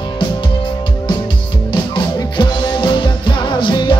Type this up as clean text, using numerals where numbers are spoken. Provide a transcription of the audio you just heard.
I kad me druga traži, ja